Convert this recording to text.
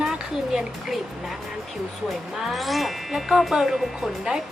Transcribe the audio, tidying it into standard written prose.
น้าคือเนียนกริบนะ งานผิวสวยมาก แล้วก็เบลอรูขุมขนได้